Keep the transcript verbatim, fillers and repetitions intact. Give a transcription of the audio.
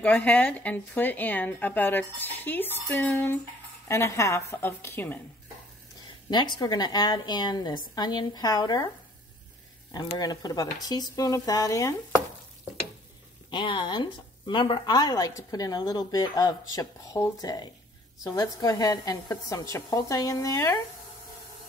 Go ahead and put in about a teaspoon and a half of cumin. Next, we're gonna add in this onion powder, and we're gonna put about a teaspoon of that in. And remember, I like to put in a little bit of chipotle. So let's go ahead and put some chipotle in there.